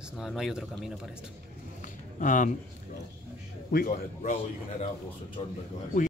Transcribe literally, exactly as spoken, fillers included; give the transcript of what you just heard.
No, no hay otro camino para esto. Um, we Go ahead, Raul, you can head out. We'll switch Jordan, but go ahead. We.